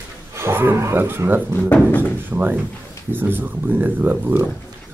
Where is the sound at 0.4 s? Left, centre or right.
Right.